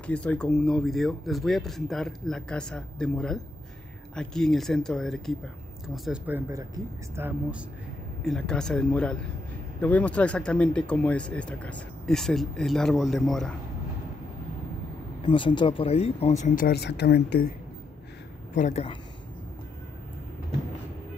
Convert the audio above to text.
Aquí estoy con un nuevo video. Les voy a presentar la Casa de Moral aquí en el centro de Arequipa. Como ustedes pueden ver aquí, estamos en la Casa del Moral. Les voy a mostrar exactamente cómo es esta casa. Es el árbol de mora. Hemos entrado por ahí, vamos a entrar exactamente por acá.